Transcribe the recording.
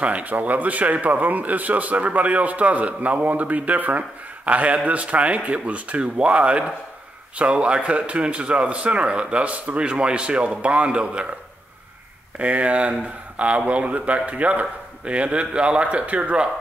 Tanks. I love the shape of them. It's just everybody else does it, and I wanted to be different. I had this tank. It was too wide, so I cut 2 inches out of the center of it. That's the reason why you see all the Bondo there. And I welded it back together. And I like that teardrop.